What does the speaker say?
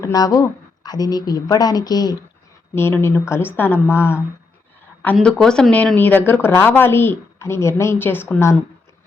కోరుకుంటున్నావో అది నీకు ఇవ్వడానికే నేను నిన్ను కలుస్తానమ్మా. అందుకోసం నేను నీ దగ్గరకు రావాలి అని నిర్ణయం చేసుకున్నాను.